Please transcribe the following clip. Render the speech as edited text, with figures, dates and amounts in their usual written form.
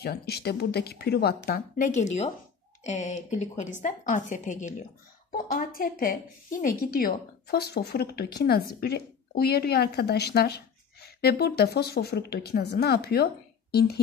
İşte buradaki piruvattan ne geliyor? Glikolizden ATP geliyor. Bu ATP yine gidiyor fosfofruktokinazı uyarıyor arkadaşlar. Ve burada fosfofruktokinazı ne yapıyor?